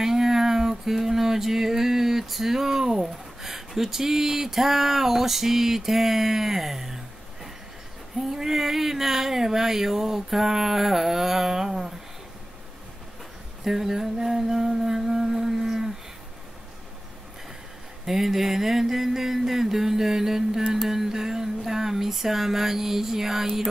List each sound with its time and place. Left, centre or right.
0.0 s a sound: centre
2.3 s speech: centre
8.3 s speech: centre
13.7 s speech: centre
14.7 s humming: centre
18.0 s speech: centre
20.9 s a sound: centre